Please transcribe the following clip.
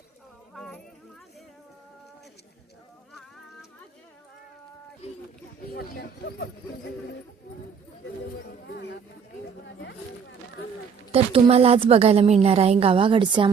तर तुम्हाला आज बघायला मिळणार आहे गावाकडच्या.